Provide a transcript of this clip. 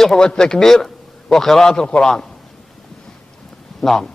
والتكبير وقراءة القرآن. نعم.